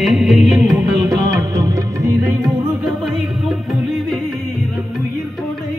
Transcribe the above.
வேங்கையின் உடல் காட்டும் சினை உருக வைக்கும் புலி வீரன் உயிர் கொடை.